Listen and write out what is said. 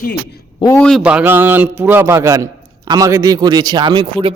ওই বাগান, পুরা বাগান আমাকে দিয়ে করিয়েছে। আমি খুঁড়ে।